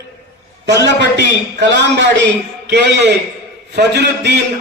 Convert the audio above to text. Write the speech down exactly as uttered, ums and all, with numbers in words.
Pallapatti Kalambadi K A Fazluddin.